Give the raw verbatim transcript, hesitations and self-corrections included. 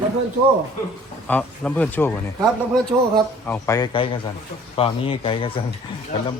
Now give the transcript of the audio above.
ลำเพลินโชว์ เอาลำเพิ่นโชว์บ่เนี่ย ครับลำเพลินโชว์ครับ เอาไปไกลๆกันสั่นฝั่งนี้ไกลๆกันสั่นกันลำ